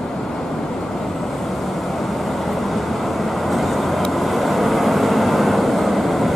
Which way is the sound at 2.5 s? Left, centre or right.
Centre.